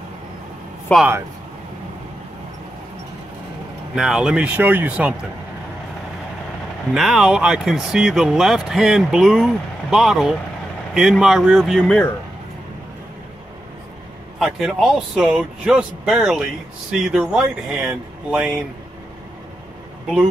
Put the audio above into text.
5. Now let me show you something. Now I can see the left-hand blue bottle in my rearview mirror. I can also just barely see the right-hand lane blue.